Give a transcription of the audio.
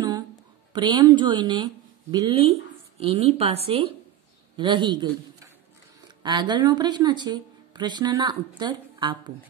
પ્રેમ જોઈને બિલ્લી એની પાસે રહી ગઈ. આગળનો પ્રશ્ન છે, પ્રશ્નના ઉત્તર આપો.